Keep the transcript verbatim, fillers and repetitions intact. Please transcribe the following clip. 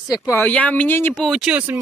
Всех я, мне не получилось.